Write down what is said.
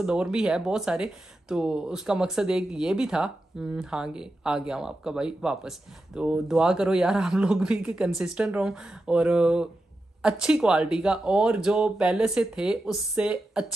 और भी है बहुत सारे, तो उसका मकसद एक ये भी था। हाँ आ गया हूँ आपका भाई वापस। तो दुआ करो यार आप लोग भी कि कंसिस्टेंट रहूँ और अच्छी क्वालिटी का, और जो पहले से थे उससे अच्छे।